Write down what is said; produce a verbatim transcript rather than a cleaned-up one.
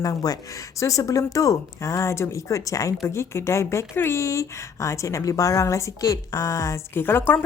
Buat. So sebelum tu, ha, jom ikut Cik Ain pergi kedai bakery. Ha, Cik nak beli barang lah sikit. Ha, okay, kalau korang